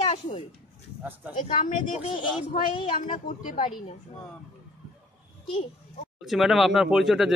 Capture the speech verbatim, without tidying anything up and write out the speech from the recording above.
আসল ওই কামড়ে দেবে এই ভয়েই আমরা করতে পারি না। কি বলছি ম্যাডাম, আপনার পরিচয়টা।